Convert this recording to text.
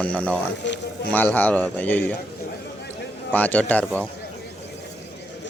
નવાનો માલ સારો ભાઈ, જોઈ લો. 5.18 ભાવ.